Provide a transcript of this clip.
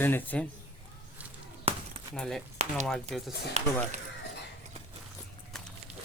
নিচ্ছি, নাহলে নমাজ যেহেতু শুক্রবার।